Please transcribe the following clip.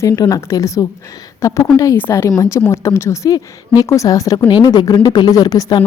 ఏంటో నాకు తెలుసు. తప్పకుండా ఈసారి మంచి ముహూర్తం చూసి నీకు సహస్రకు నేనే దగ్గరుండి పెళ్లి జరిపిస్తాను.